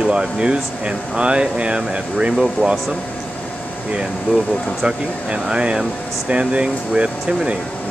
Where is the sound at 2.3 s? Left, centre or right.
Centre.